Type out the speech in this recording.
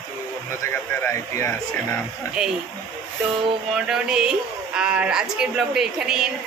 অন্য জায়গাতে আর আইডিয়া আসে না। এই তো মোটামুটি এই। আর আজকের ব্লগটা এখানেই এন্ড।